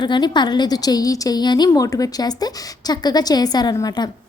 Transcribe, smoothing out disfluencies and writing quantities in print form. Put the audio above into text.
కానీ పర్లేదు చెయ్యి చెయ్యి అని మోటివేట్ చేస్తే చక్కగా చేశారనమాట.